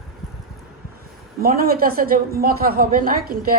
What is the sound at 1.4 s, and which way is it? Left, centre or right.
A woman's voice, right.